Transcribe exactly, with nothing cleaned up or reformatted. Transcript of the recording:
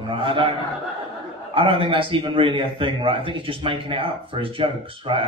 Right? I don't, I don't think that's even really a thing, right? I think he's just making it up for his jokes, right?